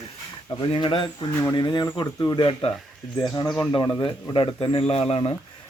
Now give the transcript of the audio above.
അപ്പോൾ ഞങ്ങളുടെ കുഞ്ഞുമണീനെ ഞങ്ങൾ കൊടുത്തു വിടുക കേട്ടാ. ഇദ്ദേഹമാണ് കൊണ്ടുപോണത്. ഇവിടെ അടുത്ത് തന്നെയുള്ള ആളാണ്.